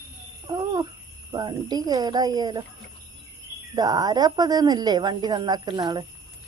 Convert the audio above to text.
ഓ, വണ്ടി കേടായാലോ. ഇതാരാപ്പതെന്നില്ലേ വണ്ടി നന്നാക്കുന്ന ആള്?